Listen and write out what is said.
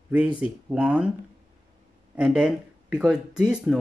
Very easy. 1, and then because this